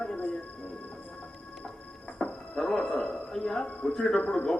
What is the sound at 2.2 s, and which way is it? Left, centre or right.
Music, centre.